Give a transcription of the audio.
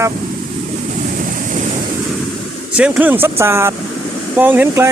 เสียงคลื่นซัดสาด มองเห็นไกล